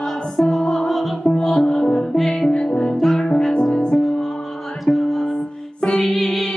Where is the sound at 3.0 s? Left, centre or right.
Centre.